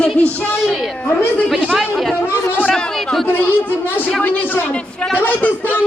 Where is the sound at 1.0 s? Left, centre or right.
Left.